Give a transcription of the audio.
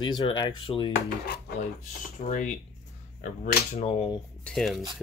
These are actually like straight original tins.